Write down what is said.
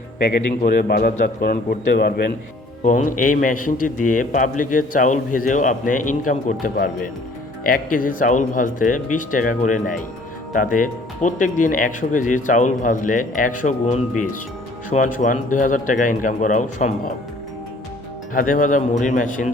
Packeting করে বাজারজাতকরণ করতে পারবেন এবং এই মেশিনটি দিয়ে পাবলিকের চাউল ভেজেও আপনি ইনকাম করতে পারবেন। 1 কেজি চাউল ভাজতে 20 টাকা করে নেয়, তাতে প্রত্যেক দিন 100 কেজি চাউল ভাজলে 100 গুণ 20 সমান সমান 2000 টাকা ইনকাম করাও সম্ভব। হাতে ভাজা মুড়ির মেশিন।